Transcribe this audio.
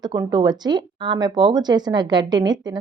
పరిగెత్తుకుంటూ వచ్చి ఆమె పోగు చేసిన గడ్డిని తిన.